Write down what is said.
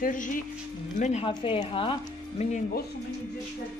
ترجي منها فيها مني نقص ومني ندير.